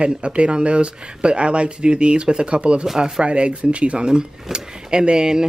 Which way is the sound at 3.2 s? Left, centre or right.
Right.